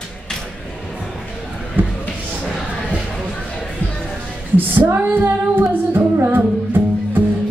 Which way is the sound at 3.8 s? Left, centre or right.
Left.